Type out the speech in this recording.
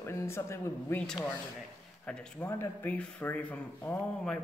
And something with retards in it. I just want to be free from all my.